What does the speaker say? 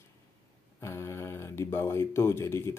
Di bawah itu. Jadi kita